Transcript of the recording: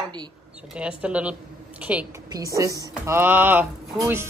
So there's the little cake pieces. Ah, who's